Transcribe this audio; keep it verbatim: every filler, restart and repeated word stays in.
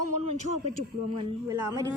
มดมันชอบกระจุกรวมกันเวลาไม่ได้